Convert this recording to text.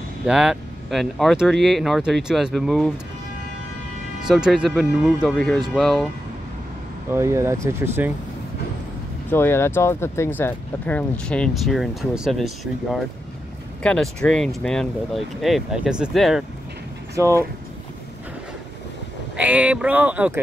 That and R38 and R32 has been moved. Some trains have been moved over here as well. Oh yeah, that's interesting. So yeah, that's all the things that apparently changed here in 207th Street Yard. Kind of strange, man, but like, hey, I guess it's there. So, hey, bro. Okay.